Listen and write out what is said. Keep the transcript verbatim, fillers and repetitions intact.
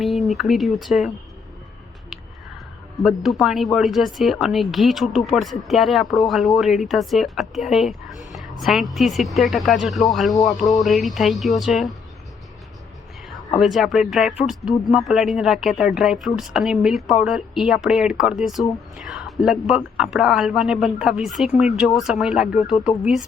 નીકળી રહ્યું છે. બધું પાણી બળી જશે અને ઘી છૂટું પડશે ત્યારે આપણો હલવો રેડી થશે. અત્યારે સાઠથી સિત્તેર ટકા જેટલો હલવો આપણો રેડી થઈ ગયો છે. હવે જે આપણે ડ્રાયફ્રૂટ્સ દૂધમાં પલાળીને રાખ્યા હતા, ડ્રાયફ્રૂટ્સ અને મિલ્ક પાવડર, એ આપણે એડ કરી દઈશું. લગભગ આપણા હલવાને બનતા વીસેક મિનિટ જેવો સમય લાગ્યો હતો, તો વીસ.